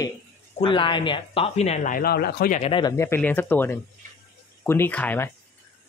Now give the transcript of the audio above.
คุณไลน์เนี่ยเตาะพี่แนนหลายรอบแล้วเขาอยากจะได้แบบเนี้ยไปเลี้ยงสักตัวหนึ่ง คุณนี่ขายไหม?